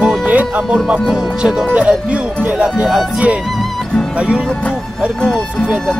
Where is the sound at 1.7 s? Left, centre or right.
Centre.